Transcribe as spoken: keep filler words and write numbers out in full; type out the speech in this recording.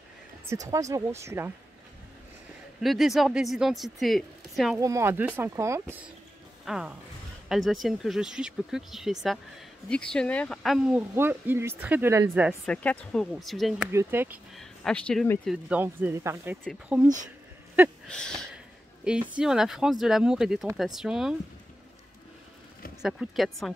C'est trois euros celui-là. Le désordre des identités, c'est un roman à deux cinquante. Ah, alsacienne que je suis, je peux que kiffer ça. Dictionnaire amoureux illustré de l'Alsace, quatre euros. Si vous avez une bibliothèque, achetez-le, mettez-le dedans, vous n'allez pas regretter, promis. Et ici, on a France de l'amour et des tentations. Ça coûte quatre cinquante.